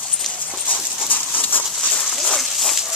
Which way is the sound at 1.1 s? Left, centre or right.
Left.